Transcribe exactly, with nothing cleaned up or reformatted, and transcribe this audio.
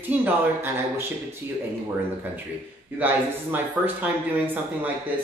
fifteen dollars and I will ship it to you anywhere in the country. You guys, this is my first time doing something like this.